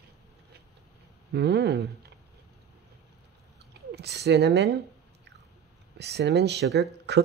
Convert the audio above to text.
Cinnamon sugar.